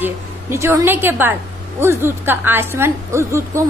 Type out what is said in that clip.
निचोड़ने के बाद उस दूध का आचमन, उस दूध को।